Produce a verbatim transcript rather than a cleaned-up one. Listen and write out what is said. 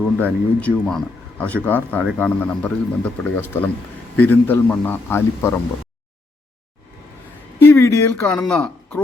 കൊണ്ട് അനുയോജ്യവുമാണ്. ആവശ്യക്കാർ താഴെ കാണുന്ന നമ്പറിൽ ബന്ധപ്പെടുക. സ്ഥലം പെരിന്തൽമണ്ണ ആലിപ്പറമ്പ്. ഈ വീഡിയോയിൽ കാണുന്ന.